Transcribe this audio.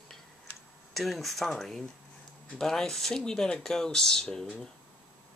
Doing fine, but I think we better go soon.